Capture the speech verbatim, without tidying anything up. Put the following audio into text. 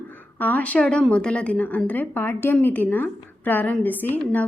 ಆಷಾಢ ಮೊದಲ ದಿನ ಅಂದರೆ ಪಾಡ್ಯಮಿ ದಿನ ಪ್ರಾರಂಭಿಸಿ. ನವ.